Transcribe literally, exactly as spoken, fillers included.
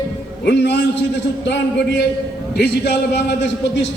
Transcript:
উন্নয়নশীল দেশ উত্থান ঘটিয়ে ডিজিটাল বাংলাদেশ প্রতিষ্ঠা।